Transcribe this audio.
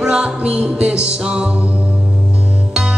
Brought me this song.